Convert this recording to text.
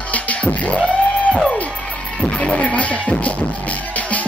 อันนี้มันมาจาก